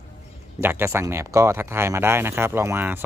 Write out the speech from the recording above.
อยากจะสั่งแหนบก็ทักทายมาได้นะครับ ลองมา